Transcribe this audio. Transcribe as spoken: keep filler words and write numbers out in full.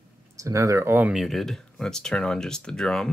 So now they're all muted. Let's turn on just the drum.